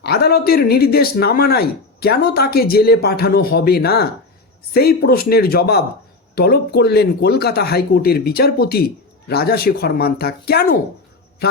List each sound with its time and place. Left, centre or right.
0.0 s speech: left